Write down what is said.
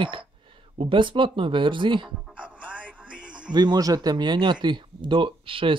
U besplatnoj verziji vi možete mijenjati do 6.